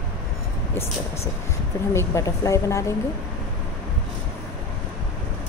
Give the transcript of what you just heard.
इस तरह से। फिर हम एक बटरफ्लाई बना लेंगे।